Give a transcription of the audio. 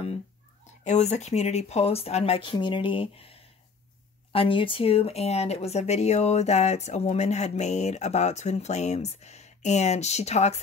It was a community post on my community on YouTube, and it was a video that a woman had made about twin flames, and she talks